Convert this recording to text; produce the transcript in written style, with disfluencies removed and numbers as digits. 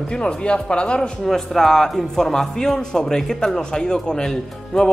Unos días para daros nuestra información sobre qué tal nos ha ido con el nuevo.